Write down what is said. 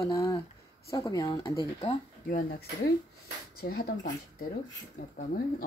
썩으면 안 되니까 유한락스를 제 하던 방식대로 몇 방울.